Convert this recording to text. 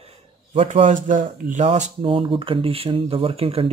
What was the last known good condition, the working condition?